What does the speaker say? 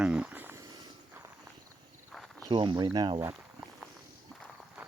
ส้วมไว้หน้าวัด